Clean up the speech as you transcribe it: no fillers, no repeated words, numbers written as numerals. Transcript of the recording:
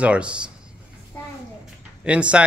Incisors.